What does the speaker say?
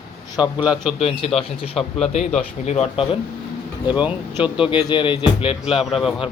সবগুলা 14 ইঞ্চি 10 ইঞ্চি সবগুলাতেই 10 মিলি রড পাবেন এবং 14 গেজের এই যে ব্লেডগুলো আমরা ব্যবহার।